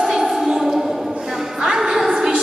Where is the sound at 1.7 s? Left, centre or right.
Centre.